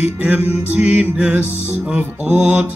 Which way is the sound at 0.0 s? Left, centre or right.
Centre.